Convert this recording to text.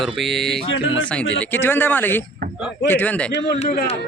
रुपये किंमत सांगितलेली. किती वेंदा आहे मालकी? किती वेंदा आहे?